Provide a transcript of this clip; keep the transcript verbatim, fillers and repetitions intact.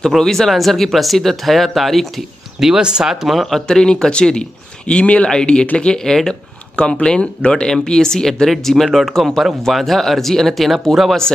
તો provisional answer key પ્રસિદ્ધ થયા તારીખથી દિવસ સાતમાં અત્રેની કચેરી ઈમેલ આઈડી એટલે કે ed complain dot M P S C at the rate Gmail dot com પર વાંધા અરજી અને તેના પુરાવા.